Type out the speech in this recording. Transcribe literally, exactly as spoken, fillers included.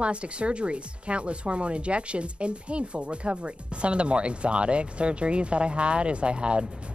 Plastic surgeries, countless hormone injections, and painful recovery. Some of the more exotic surgeries that I had is I had